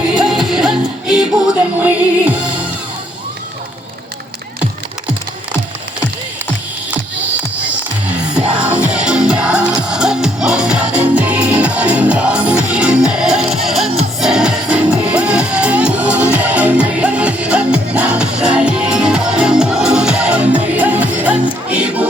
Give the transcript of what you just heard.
І будем ми.